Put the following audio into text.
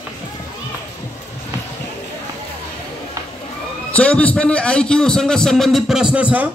24 पनि आइक्यूसँग सम्बन्धित प्रश्न छ।